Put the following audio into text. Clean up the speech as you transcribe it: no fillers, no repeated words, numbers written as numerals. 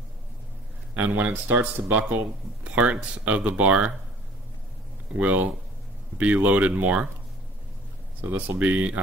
And when it starts to buckle, parts of the bar will be loaded more. So this will be